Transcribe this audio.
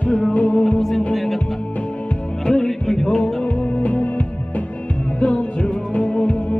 Tapusin mo na yung kanta. Para Take me home, country.